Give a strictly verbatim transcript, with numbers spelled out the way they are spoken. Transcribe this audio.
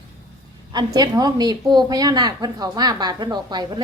อันเจ็ดหกนี่ปู่พญานาคเพิ่นเข้ามาบาดเพิ่นออกไปเพิ่น